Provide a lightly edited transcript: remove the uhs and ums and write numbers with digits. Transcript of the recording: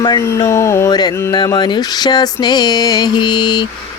മണ്ണൂരെന്ന മനുഷ്യ സ്നേഹി.